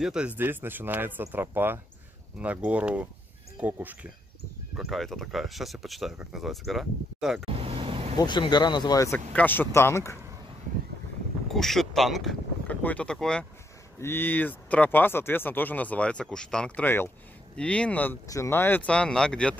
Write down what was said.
Где-то здесь начинается тропа на гору Кокушки. Какая-то такая. Сейчас я почитаю, как называется гора. Так, в общем, гора называется Кашетанг. Кушетанг какой-то такое. И тропа, соответственно, тоже называется Кушетанг Трейл. И начинается она где-то.